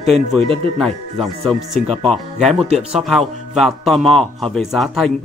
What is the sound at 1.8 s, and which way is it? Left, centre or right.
Speech, right.